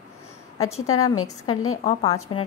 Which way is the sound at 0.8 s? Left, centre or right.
Left.